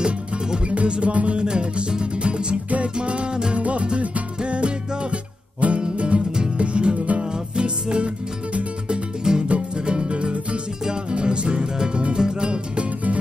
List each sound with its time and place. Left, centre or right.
0.0 s music: right